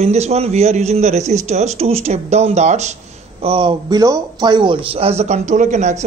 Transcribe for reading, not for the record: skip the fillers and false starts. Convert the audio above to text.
In this one we are using the resistors to step down darts below 5 volts, as the controller can accept.